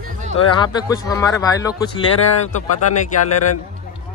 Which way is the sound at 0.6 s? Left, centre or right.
Centre.